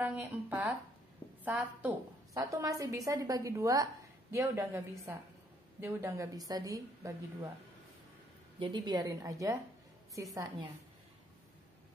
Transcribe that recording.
4, 1. 1 masih bisa dibagi 2, dia udah nggak bisa. Dia udah nggak bisa dibagi 2. Jadi biarin aja sisanya.